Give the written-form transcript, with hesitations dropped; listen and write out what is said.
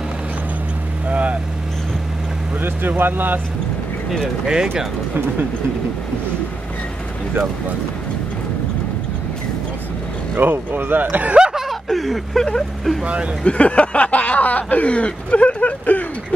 Alright, we'll just do one last. Need an air gun or something. He's having fun. Awesome. Oh, what was that? Spider.